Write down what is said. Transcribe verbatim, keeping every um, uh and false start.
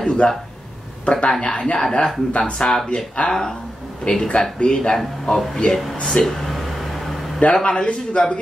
Juga pertanyaannya adalah tentang subjek A, predikat B, dan objek C. Dalam analisis juga begitu.